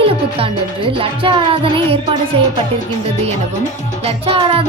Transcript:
புத்தாண்டன்று லட்ச ஆராதனை ஏற்பாடு செய்யப்பட்டிருக்கின்றது எனவும் லட்ச ஆராதனை.